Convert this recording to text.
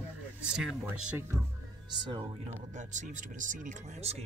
Standby signal. So, you know, that seems to be the scenic landscape.